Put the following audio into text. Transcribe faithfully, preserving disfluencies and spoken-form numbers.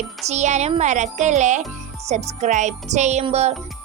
ചെയ്യാനും മറക്കല്ലേ. സബ്സ്ക്രൈബ് ചെയ്യുമ്പോൾ.